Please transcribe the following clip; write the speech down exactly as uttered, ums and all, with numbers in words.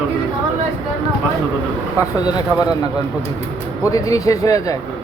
পাঁচশো জনের। পাঁচশো জনের খাবার রান্না করেন প্রতিদিন? প্রতিদিনই শেষ হয়ে যায়?